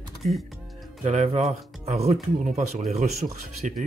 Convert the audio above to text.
U, vous allez avoir un retour non pas sur les ressources CPU,